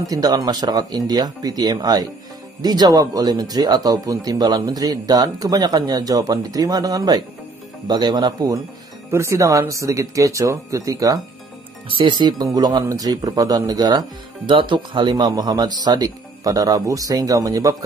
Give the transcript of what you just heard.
Tindakan Masyarakat India PTMI dijawab oleh menteri ataupun timbalan menteri dan kebanyakannya jawapan diterima dengan baik. Bagaimanapun, persidangan sedikit kecoh ketika sesi penggulungan Menteri Perpaduan Negara Datuk Halimah Muhammad Sadiq pada Rabu sehingga menyebabkan